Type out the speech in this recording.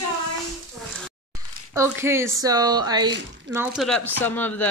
Okay, so I melted up some of the